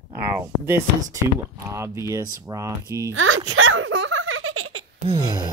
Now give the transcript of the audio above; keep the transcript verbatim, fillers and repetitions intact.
Oh, this is too obvious, Rocky. Oh, come on.